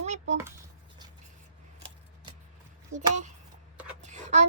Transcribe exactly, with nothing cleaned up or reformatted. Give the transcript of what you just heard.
너무 예뻐. 이제 아.